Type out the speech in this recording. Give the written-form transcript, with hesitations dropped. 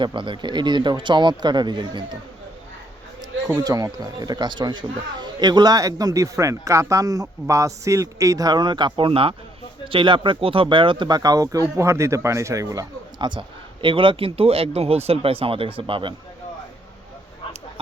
আপনাদেরকে। এই ডিজাইনটা চমৎকার একটা ডিজাইন কিন্তু, খুবই চমৎকার। এটা কাজটা অনেক সুন্দর। এগুলা একদম ডিফারেন্ট, কাতান বা সিল্ক এই ধরনের কাপড় না। চাইলে আপনার কোথাও বেড়াতে বা কাউকে উপহার দিতে পারেন এই শাড়িগুলা। আচ্ছা, এগুলা কিন্তু একদম হোলসেল প্রাইস আমাদের কাছে পাবেন।